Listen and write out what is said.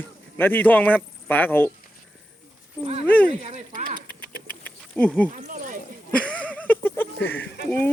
นาทีทองไหมครับปลาเขา อู้หู